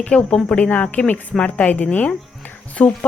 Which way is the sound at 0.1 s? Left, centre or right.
Left.